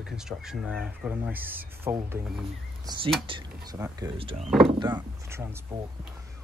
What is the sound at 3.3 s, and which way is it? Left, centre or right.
Speech, centre.